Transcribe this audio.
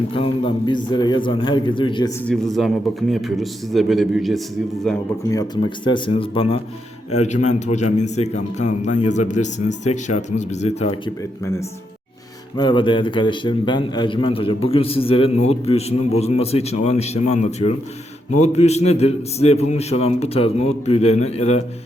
Kanalından bizlere yazan herkese ücretsiz yıldızname bakımı yapıyoruz. Siz de böyle bir ücretsiz yıldızname bakımı yaptırmak isterseniz bana Ercüment Hocam Instagram kanalından yazabilirsiniz. Tek şartımız bizi takip etmeniz. Merhaba değerli kardeşlerim, ben Ercüment Hoca. Bugün sizlere nohut büyüsünün bozulması için olan işlemi anlatıyorum. Nohut büyüsü nedir? Size yapılmış olan bu tarz nohut büyülerini ya da